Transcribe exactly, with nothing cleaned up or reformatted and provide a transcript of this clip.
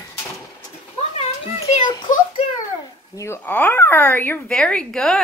Mama, I'm gonna be a cooker. You are. You're very good.